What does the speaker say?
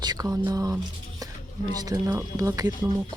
Бачите, на блакитному.